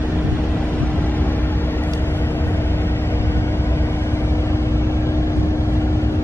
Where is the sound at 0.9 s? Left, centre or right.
Left.